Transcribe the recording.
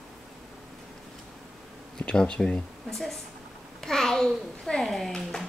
Good job, sweetie. What's this? Play. Play.